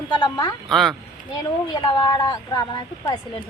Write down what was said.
శకుంతలమ్మ, నేను ఉయ్యలవాడ గ్రామానికి ప్రెసిడెంట్.